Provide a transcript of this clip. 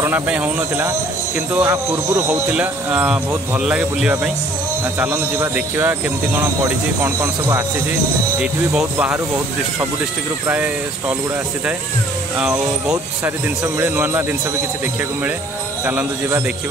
Corona ପାଇଁ ହେଉନଥିଲା, କିନ୍ତୁ ଆ ପୂର୍ବରୁ ହେଉଥିଲା। ବହୁତ ଭଲ ଲାଗେ ବୁଲିବା ପାଇଁ। ଚାଲନ୍ତୁ ଯିବା, ଦେଖିବା କେମିତି କ'ଣ ପଡ଼ିଛି, କ'ଣ କ'ଣ ସବୁ ଆସିଛି। ଏଇଠି ବି ବହୁତ ବାହାରୁ, ବହୁତ ସବୁ ଡିଷ୍ଟ୍ରିକ୍ଟରୁ ପ୍ରାୟ ଷ୍ଟଲ୍ ଗୁଡ଼ା ଆସିଥାଏ ଆଉ ବହୁତ ସାରି ଜିନିଷ ମିଳେ, ନୂଆ ନୂଆ ଜିନିଷ ବି କିଛି ଦେଖିବାକୁ ମିଳେ। ଚାଲନ୍ତୁ ଯିବା, ଦେଖିବା।